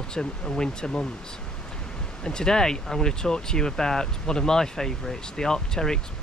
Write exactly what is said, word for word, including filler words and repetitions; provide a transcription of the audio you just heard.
Autumn and winter months. And today I'm going to talk to you about one of my favourites, the Arc'teryx.